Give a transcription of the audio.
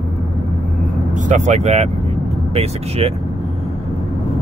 Stuff like that. Basic shit.